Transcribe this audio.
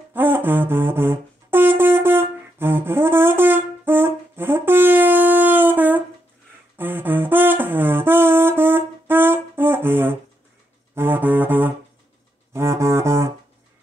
(no speech)